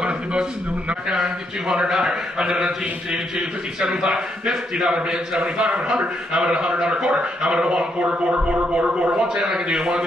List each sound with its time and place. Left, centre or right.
0.0 s a man's voice: right